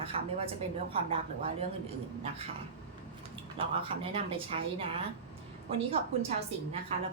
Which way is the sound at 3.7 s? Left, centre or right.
Centre.